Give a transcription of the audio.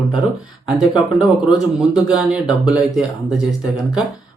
ఉంటారు. అంతేకాకుండా ఒకరోజు ముందుగానే డబ్బులు అయితే అందజేస్తే కనుక